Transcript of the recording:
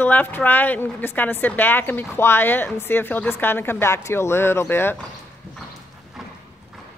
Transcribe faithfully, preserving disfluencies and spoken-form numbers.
Left, right, and just kind of sit back and be quiet and see if he'll just kind of come back to you a little bit.